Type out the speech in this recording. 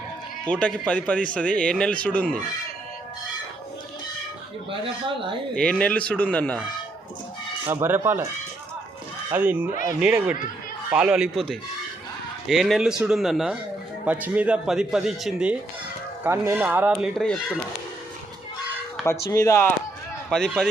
పూటకి 10 10 ఇస్తుంది. 7 నెలలు సుడుంది. 7 నెలలు సుడుందన్న. బర్రెపాల అది నీడకు పెట్టు, పాలు అలిగిపోతాయి. 7 నెలలు సుడుందన్న. పచ్చి మీద 10 10 ఇచ్చింది, కానీ నేను 6 6 లీటర్ చెప్తున్నా. పచ్చి మీద 10 10.